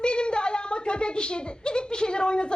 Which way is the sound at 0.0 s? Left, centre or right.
Left.